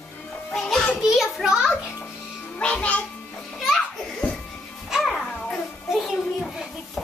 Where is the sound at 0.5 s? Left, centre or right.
Centre.